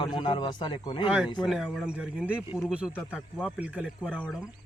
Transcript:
3-4 బస్తాలు ఎక్కువనే. ఎక్కువనే అవ్వడం జరిగింది. పురుగు సూత తక్కువ, పిలకలు ఎక్కువ రావడం.